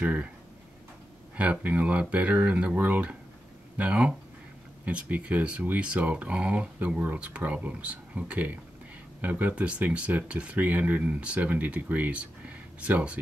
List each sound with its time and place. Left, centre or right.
0.0 s speech: right
1.3 s speech: right
11.0 s speech: right